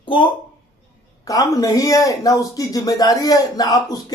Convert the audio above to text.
को काम नहीं है, ना उसकी जिम्मेदारी है, ना आप उसके।